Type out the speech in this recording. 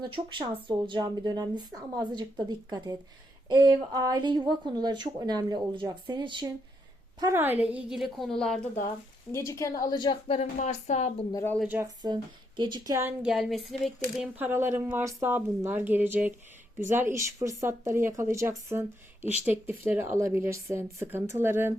Çok şanslı olacağın bir dönemdesin ama azıcık da dikkat et. Ev, aile, yuva konuları çok önemli olacak senin için. Parayla ilgili konularda da geciken alacakların varsa bunları alacaksın. Geciken gelmesini beklediğin paraların varsa bunlar gelecek. Güzel iş fırsatları yakalayacaksın. İş teklifleri alabilirsin. Sıkıntıların